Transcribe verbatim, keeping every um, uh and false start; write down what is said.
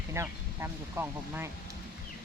พี่น้องทำอยู่กล่องผมไม้.